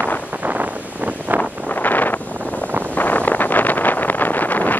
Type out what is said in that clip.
(no speech)